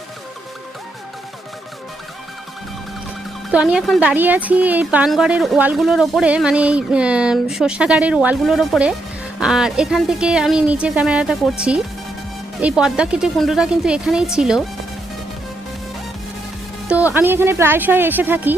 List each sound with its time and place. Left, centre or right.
3.5 s speech: centre
17.2 s a woman's voice: centre